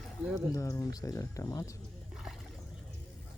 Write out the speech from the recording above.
দারুণ সাইজের একটা মাছ।